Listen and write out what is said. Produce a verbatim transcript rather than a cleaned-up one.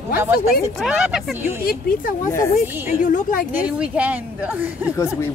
Una volta a settimana, sì. You eat pizza once a week and you look like Nel this. Weekend. Because we.